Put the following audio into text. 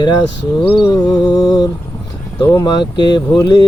রাসূল, তোমাকে ভুলি।